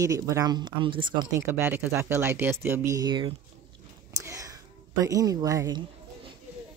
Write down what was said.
It, but I'm just gonna think about it because I feel like they'll still be here. But anyway.